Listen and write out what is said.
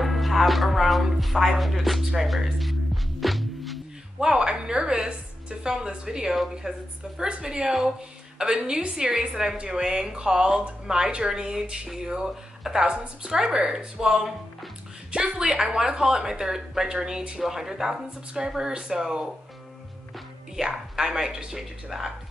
Who have around 500 subscribers. Wow, I'm nervous to film this video because it's the first video of a new series that I'm doing called My Journey to 1,000 Subscribers. Well, truthfully, I want to call it my journey to 100,000 subscribers, so yeah, I might just change it to that.